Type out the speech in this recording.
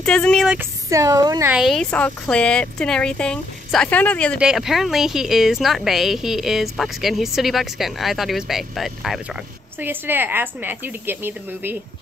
Doesn't he look so nice, all clipped and everything? So I found out the other day, apparently he is not bay, he is buckskin. He's sooty buckskin. I thought he was bay, but I was wrong. So yesterday I asked Matthew to get me the movie.